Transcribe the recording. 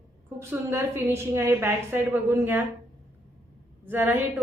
खूप सुंदर फिनिशिंग आहे. बॅक साईड बघून घ्या, जराही.